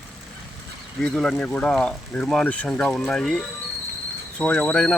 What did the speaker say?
వీధులన్నీ కూడా నిర్మానుష్యంగా ఉన్నాయి. సో ఎవరైనా